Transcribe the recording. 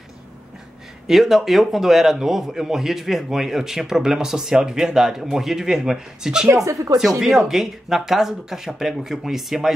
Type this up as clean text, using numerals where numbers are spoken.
Eu, não, eu quando eu era novo, eu morria de vergonha. Eu tinha problema social de verdade. Eu morria de vergonha. Se Por que que você ficou se eu via tímido? alguém na casa do Caixa Prego que eu conhecia mais